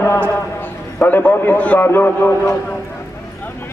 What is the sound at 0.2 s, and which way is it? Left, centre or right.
A man's voice, left.